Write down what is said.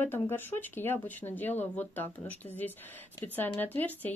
В этом горшочке я обычно делаю вот так, потому что здесь специальное отверстие.